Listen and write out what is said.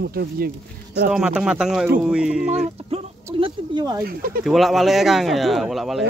Model piye iki? So mateng-mateng kok kuwi. Ceblok klinet piye wae iki. Diwolak-walik, Kang, ya, wolak-walik.